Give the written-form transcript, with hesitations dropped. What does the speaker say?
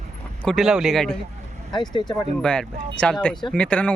कुठे लावली गाडी? आहे स्टेजच्या पाठी. बर बर, चालतंय मित्रांनो.